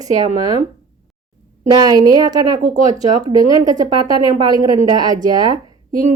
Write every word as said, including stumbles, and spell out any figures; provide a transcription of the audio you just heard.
Ya, Mam. Nah, ini akan aku kocok dengan kecepatan yang paling rendah aja hingga